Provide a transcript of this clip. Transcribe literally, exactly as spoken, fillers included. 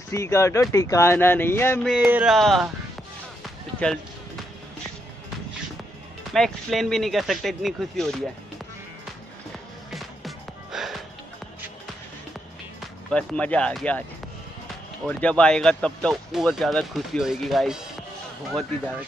खुशी का तो ठिकाना नहीं है मेरा। तो चल, मैं एक्सप्लेन भी नहीं कर सकता, इतनी खुशी हो रही है। बस मज़ा आ गया आज। और जब आएगा तब तो और ज़्यादा खुशी होएगी गाइस, बहुत ही ज़्यादा।